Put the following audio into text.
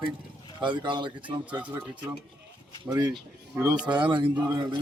షాదీఖానాలకు ఇచ్చినాం, చర్చిలకు ఇచ్చినాం. మరి ఈరోజు సయాన హిందువులు.